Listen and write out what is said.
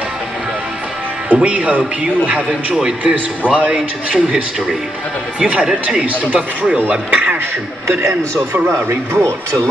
We hope you have enjoyed this ride through history. You've had a taste of the thrill and passion that Enzo Ferrari brought to